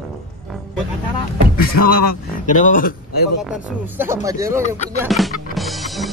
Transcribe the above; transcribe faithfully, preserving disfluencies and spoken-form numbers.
Buat acara. Kenapa, Bang? Kenapa, Bang? Ayo, Bang. Pangkatan susah Pajero yang punya.